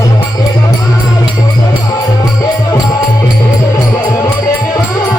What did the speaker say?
मोठे ग बाई, तुझं कबर मोठे ग बाई. तुझं कबर मोठे ग.